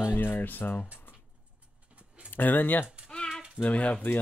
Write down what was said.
Nine yards. So, and then yeah, then we have the.